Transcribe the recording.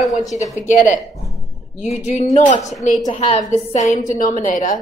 Want you to forget it. You do not need to have the same denominator.